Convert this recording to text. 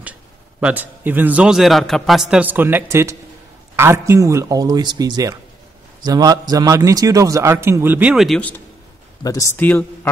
But even though there are capacitors connected, arcing will always be there. The magnitude of the arcing will be reduced, but still.